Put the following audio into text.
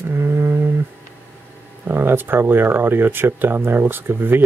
Oh, that's probably our audio chip down there. Looks like a